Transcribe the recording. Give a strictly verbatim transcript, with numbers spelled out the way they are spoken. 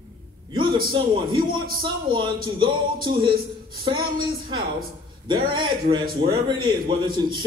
You're the someone. He wants someone to go to his family's house, their address, wherever it is, whether it's in